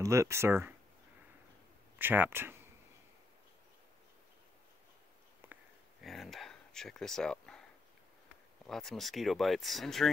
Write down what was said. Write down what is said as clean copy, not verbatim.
Lips are chapped. And check this out. Lots of mosquito bites. Entering.